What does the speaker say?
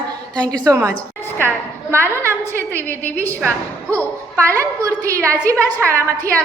Thank you so much. નમસ્કાર, મારું નામ છે ત્રિવેદી વિશ્વા. હું પાલનપુરથી રાજીબા શાળામાંથી.